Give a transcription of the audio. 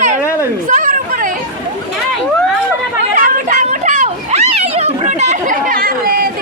সবার উপরে। উঠাও, উঠাও, উঠাও। এই উপরে। আরে।